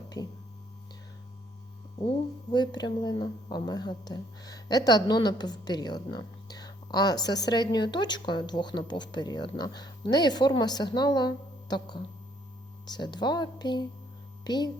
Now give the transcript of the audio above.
Пі. У випрямлена омега Т. Це одно напівперіодна. А со середньою точкою двохнапівперіодна, в неї форма сигнала така. Це 2π, π.